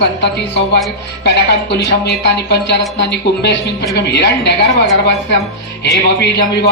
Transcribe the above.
संतती सौभाग्य कनकं कुलिशं एतानि पंचरत्नानि कुंभेस्मिन् प्रथम हिरण्यगर्भ गर्भस्यं हेमबीजमिव।